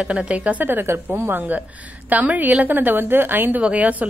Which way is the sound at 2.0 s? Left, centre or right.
Right.